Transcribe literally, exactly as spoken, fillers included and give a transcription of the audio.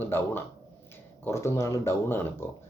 ഡൗണാണ്, കുറച്ചൊന്നാൾ ഡൗണാണിപ്പോൾ.